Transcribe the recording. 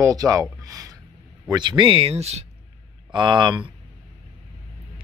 Volts out, which means